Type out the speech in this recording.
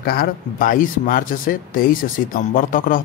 22 मार्च से 23 सितंबर तक।